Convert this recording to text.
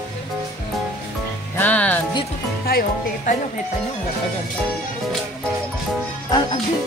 Yan, dito tayo. Kita nyo, kita nyo. Ang ganda-ganda dito.